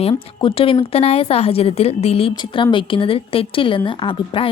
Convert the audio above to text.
കുറ്റവിമുക്തനായ സാഹചര്യത്തിൽ ദിലീപ് ചിത്രം വയ്ക്കുന്നതിൽ തെറ്റില്ലെന്ന് അഭിപ്രായം.